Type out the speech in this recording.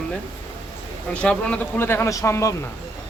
কারণ সব ওড়না তো খুলে দেখানো সম্ভব না।